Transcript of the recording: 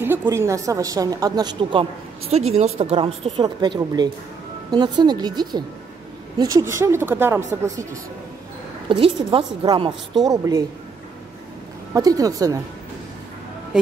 Филе куриное с овощами, одна штука, 190 грамм, 145 рублей. Ну, на цены глядите. Ну что, дешевле только даром, согласитесь. 220 граммов, 100 рублей. Смотрите на цены.